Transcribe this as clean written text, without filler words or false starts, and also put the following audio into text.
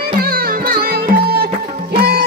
रमाइलो।